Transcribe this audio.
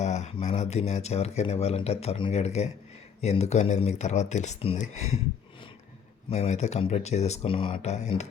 Man of the match ఎవరికైనా ఇవ్వాలంటే తరుణ్ గడికే. ఎందుకు అనేది మీకు తర్వాత తెలుస్తుంది. మేమైతే కంప్లీట్ చేసేసుకున్నాం ఆట.